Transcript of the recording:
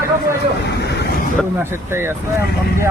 ওই মাসেরটাই আছে। এমন।